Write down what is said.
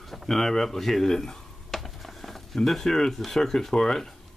And I replicated it. And this here is the circuit for it.